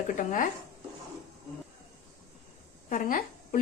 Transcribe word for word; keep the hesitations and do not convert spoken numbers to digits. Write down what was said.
இருக்கட்டும்ங்க. பாருங்க.